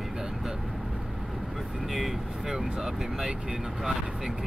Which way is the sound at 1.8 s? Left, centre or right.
Centre.